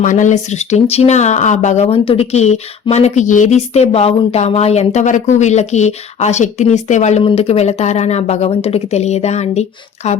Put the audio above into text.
మనల్ని సృష్టించిన ఆ భగవంతుడికి మనకు ఏది ఇస్తే బాగుంటామా, ఎంతవరకు వీళ్ళకి ఆ శక్తిని ఇస్తే వాళ్ళు ముందుకు వెళతారా అని ఆ భగవంతుడికి తెలియదా అండి?